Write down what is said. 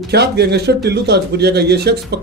कुख्यात गैंगस्टर टिल्लू ताजपुरिया का ये शख्स।